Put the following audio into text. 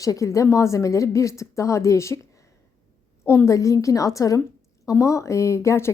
Şekilde malzemeleri bir tık daha değişik. Onu da linkini atarım. Ama gerçekten.